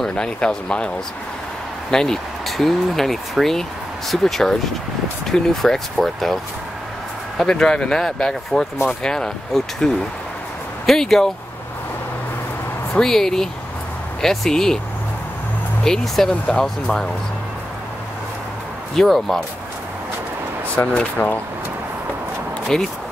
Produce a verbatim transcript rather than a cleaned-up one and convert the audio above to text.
Or ninety thousand miles. ninety-two, ninety-three, supercharged. Too new for export though. I've been driving that back and forth to Montana. oh two. Here you go. three eighty S E E. eighty-seven thousand miles. Euro model. Sunroof and all. eighty.